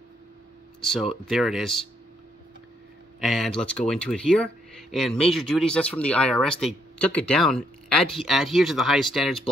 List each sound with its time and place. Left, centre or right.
0.7 s speech: centre
3.2 s speech: centre